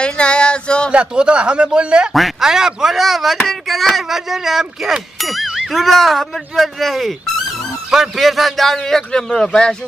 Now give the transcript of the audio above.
લઈને આયા છો. એટલે તોતળા સામે બોલ ને. અરે ભોળા, વજન કરાય વજન એમ કે તું તો સમજતો જ નહીં. પણ પેશાન દારૂ એક નંબર ભાઈ. શું?